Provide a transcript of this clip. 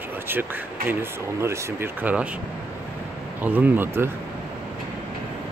Açık. Henüz onlar için bir karar alınmadı.